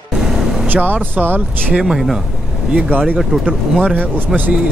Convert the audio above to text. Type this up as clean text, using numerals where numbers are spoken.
4 साल 6 महीना ये गाड़ी का टोटल उम्र है, उसमें से।